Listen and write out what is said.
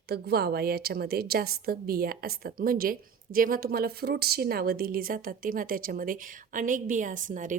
तर ग्वावा याच्यामध्ये जास्त बिया असतात. म्हणजे जेव्हा तुम्हाला फ्रूट्सची नावं दिली जातात तेव्हा त्याच्यामध्ये अनेक बिया असणारे.